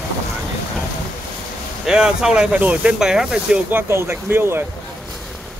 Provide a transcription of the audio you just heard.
Thế sau này phải đổi tên bài hát là Chiều qua cầu Rạch Miêu rồi.